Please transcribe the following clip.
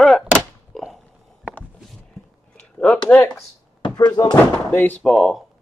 All right. Up next, Prizm Baseball.